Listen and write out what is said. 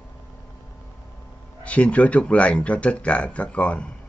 Xin Chúa chúc lành cho tất cả các con.